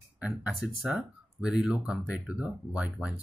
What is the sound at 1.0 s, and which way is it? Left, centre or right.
Speech, centre.